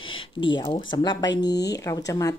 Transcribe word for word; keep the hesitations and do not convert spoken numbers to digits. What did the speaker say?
เดี๋ยวสำหรับใบนี้เราจะมา